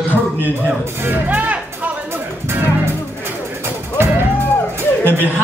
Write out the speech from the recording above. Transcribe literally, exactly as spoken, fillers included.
Curtain in heaven. And behind